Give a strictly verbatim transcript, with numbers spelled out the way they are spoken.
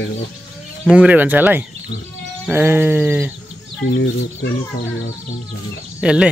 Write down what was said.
मुङ्ग्रे भन्छ यसलाई। ए कुनै रोगको नि काम गर्छ। यसले।